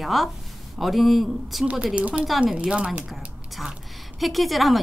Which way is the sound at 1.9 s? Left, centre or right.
Centre.